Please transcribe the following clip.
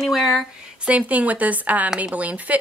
Anywhere. Same thing with this Maybelline Fit.